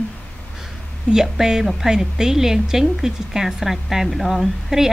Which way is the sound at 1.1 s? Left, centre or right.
Centre.